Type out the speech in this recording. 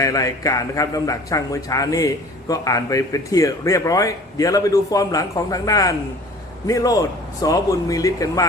รายการนะครับน้ำหนักช่างเมื่อเช้านี่ก็อ่านไปเป็นที่เรียบร้อย เดี๋ยวเราไปดูฟอร์มหลังของทางด้าน นิโรธสอบุญมีฤทธิ์กันบ้าง